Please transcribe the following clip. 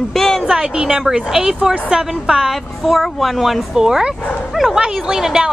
Ben's ID number is A4754114. I don't know why he's leaning down.